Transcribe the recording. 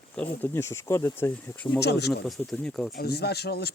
Кажуть одні, що шкодить це, якщо морози не Нічого не шкодить. пасуть, одні кажуть, що ні. Але з вечора лише.